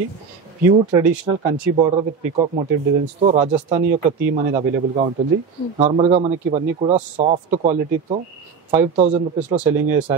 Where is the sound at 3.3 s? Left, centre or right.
Right.